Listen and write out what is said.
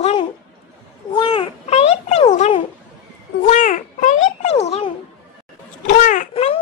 நிறம். யா பழுப்பு நிறம். யா பழுப்பு நிறம். ரா.